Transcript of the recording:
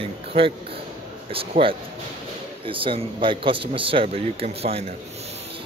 In Kirk Square. It's by customer service. You can find it.